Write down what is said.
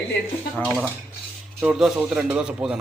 அவ்வளோதான். ஒரு தோசை ஊற்று, 2 தோசை போதும்.